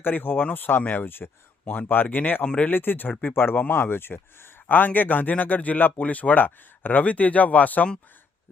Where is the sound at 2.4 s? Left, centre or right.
Left.